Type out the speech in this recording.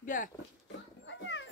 بیا.